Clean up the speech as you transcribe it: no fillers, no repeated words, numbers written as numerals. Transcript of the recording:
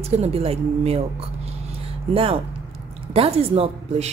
It's gonna be like milk. Now, that is not bleaching.